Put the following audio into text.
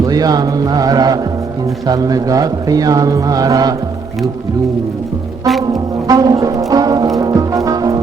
Doyanlara, insanlığa kıyanlara yuh yuh.